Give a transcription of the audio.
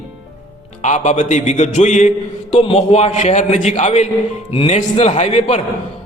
આ બાબતે વિગત જોઈએ તો મહુવા શહેર નજીક આવેલ નેશનલ હાઈવે પર.